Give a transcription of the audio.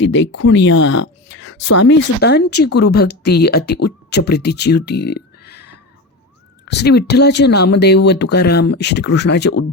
ती देखून या. स्वामी सुतांची गुरुभक्ती अति उच्च प्रीतीची होती. श्री विठ्ठलाचे नामदेव व तुकाराम, श्रीकृष्णाचे.